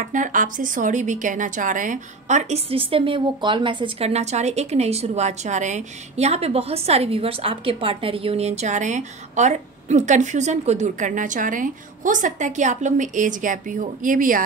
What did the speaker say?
Partner आपसे sorry भी कहना चाह रहे हैं और इस रिश्ते में वो कॉल मैसेज करना चाह रहे हैं, एक नई शुरुआत चाह रहे हैं। यहाँ पे बहुत सारे व्यूअर्स आपके पार्टनर यूनियन चाह रहे हैं और कंफ्यूजन को दूर करना चाह रहे हैं। हो सकता है कि आप लोग में एज गैप भी हो, ये भी आ।